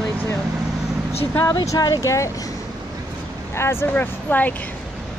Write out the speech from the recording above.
Do. She'd probably try to get as a like.